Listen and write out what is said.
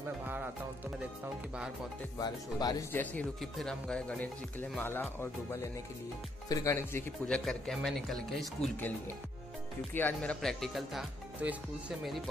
मैं बाहर आता हूँ तो मैं देखता हूँ कि बाहर बहुत तेज बारिश हो रही है। बारिश जैसी ही रुकी फिर हम गए गणेश जी के लिए माला और डूबा लेने के लिए। फिर गणेश जी की पूजा करके मैं निकल गया स्कूल के लिए, क्योंकि आज मेरा प्रैक्टिकल था तो स्कूल से मेरी।